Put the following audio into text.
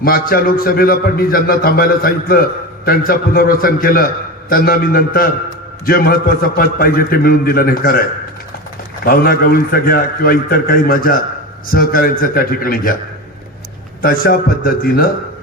मागच्या लोकसभेला पण मी ज्यांना थांबायला सांगितलं, त्यांचं पुनर्वसन केलं, त्यांना मी नंतर जे महत्वाचं पद पाहिजे ते मिळून दिलं नाही. खरंय. भावना गवळीचं घ्या किंवा इतर काही माझ्या सहकाऱ्यांचं त्या ठिकाणी घ्या. तशा पद्धतीनं.